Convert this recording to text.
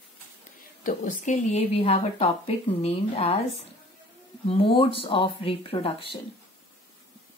तो उसके लिए we have a topic named as modes of reproduction.